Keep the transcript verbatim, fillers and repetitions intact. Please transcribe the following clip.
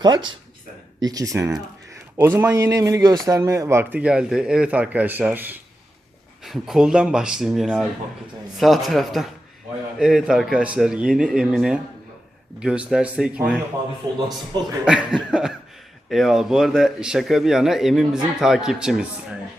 Kaç? İki sene. İki sene. O zaman yeni Emin'i gösterme vakti geldi. Evet arkadaşlar. Koldan başlayayım yine abi. Sağ taraftan. Evet arkadaşlar, yeni Emin'i göstersek mi? Yap abi, soldan sola doğru. Eyvallah. Bu arada şaka bir yana Emin bizim takipçimiz.